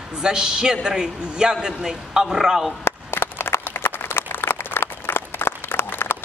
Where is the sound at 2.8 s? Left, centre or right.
Left.